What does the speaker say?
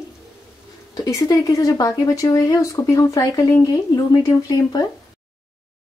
तो इसी तरीके से जो बाकी बचे हुए हैं उसको भी हम फ्राई कर लेंगे लो मीडियम फ्लेम पर।